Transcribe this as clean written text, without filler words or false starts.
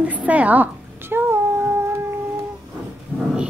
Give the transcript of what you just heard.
됐어요. 짠!